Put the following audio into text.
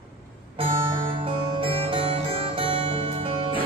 (no speech)